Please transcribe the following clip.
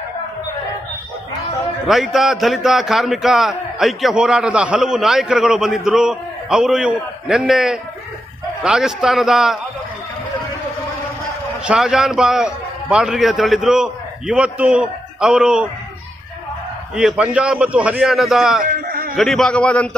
ರೈತ, ದಲಿತ, ಕಾರ್ಮಿಕ ಐಕ್ಯ ಹೋರಾಟದ ಹಲವು ನಾಯಕರುಗಳು ಬಂದಿದ್ದರು. ಅವರು ನಿನ್ನೆ ರಾಜಸ್ಥಾನದ ಶಹಜಾನ್ ಬಾರ್ಡರ್ಗೆ ತೆರಳಿದ್ರು. ಇವತ್ತು ಅವರು ಈ ಪಂಜಾಬ್ ಮತ್ತು ಹರಿಯಾಣದ ಗಡಿ ಭಾಗವಾದಂಥ.